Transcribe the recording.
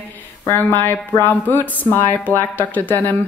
Wearing my brown boots, my black Dr. Denim.